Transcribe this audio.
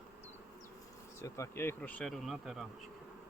Все так, я їх розширю на рамочки.